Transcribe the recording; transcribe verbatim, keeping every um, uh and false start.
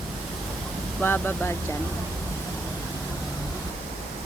Bababa dyan.